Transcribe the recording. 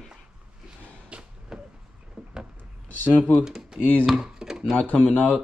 Simple, easy, not coming out.